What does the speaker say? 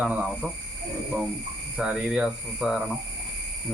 താമസം. ഇപ്പം ശാരീരിക അസ്വസ്ഥത കാരണം.